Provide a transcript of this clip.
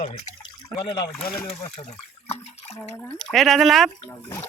এই রাজা লাভ।